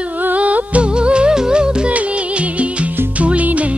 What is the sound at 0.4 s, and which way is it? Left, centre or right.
Music, right.